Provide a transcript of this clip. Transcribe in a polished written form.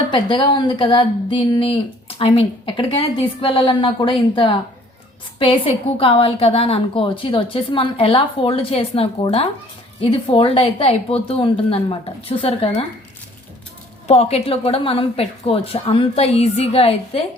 పెద్దగా ఉంది కదా, దీన్ని I mean ఎక్కడికైనా తీసుకువెళ్ళాలన్నా కూడా ఇంత స్పేస్ ఎక్కువ కావాలి కదా అని అనుకోవచ్చు. ఇది వచ్చేసి మనం ఎలా ఫోల్డ్ చేసినా కూడా ఇది ఫోల్డ్ అయితే అయిపోతూ ఉంటుందన్నమాట. చూసారు కదా, పాకెట్లో కూడా మనం పెట్టుకోవచ్చు అంత ఈజీగా అయితే.